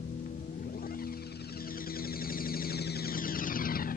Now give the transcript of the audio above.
(no speech)